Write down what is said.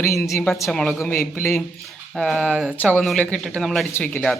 ഒരു ഇഞ്ചിയും പച്ചമുളകും വേപ്പിലയും ചുവന്നുള്ളിയൊക്കെ ഇട്ടിട്ട് നമ്മൾ അടിച്ചു വയ്ക്കില്ല.